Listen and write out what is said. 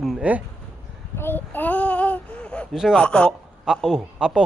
에? 윤생아 아빠.